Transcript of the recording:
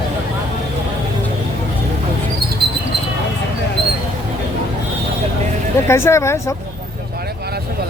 ये कैसे है भाई सब? 1250.